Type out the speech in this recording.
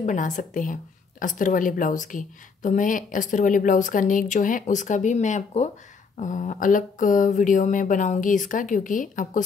बना सकते हैं अस्तर वाले ब्लाउज़ की। तो मैं अस्तर वाले ब्लाउज़ का नेक जो है उसका भी मैं आपको अलग वीडियो में बनाऊंगी इसका, क्योंकि आपको।